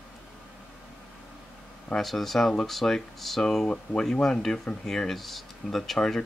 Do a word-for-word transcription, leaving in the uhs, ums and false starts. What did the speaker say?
Alright, so this is how it looks like. So what you wanna do from here is the charger